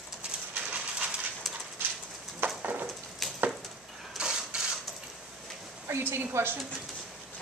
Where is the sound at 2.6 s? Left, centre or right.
Right.